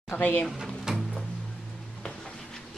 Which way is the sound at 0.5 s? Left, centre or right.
Centre.